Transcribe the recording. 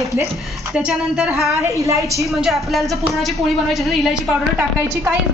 घेतले. त्याच्यानंतर हा आहे इलायची, म्हणजे आपल्याला जर पुरणाची पोळी बनवायची असेल तर इलायची पावडर टाकायची काहीच.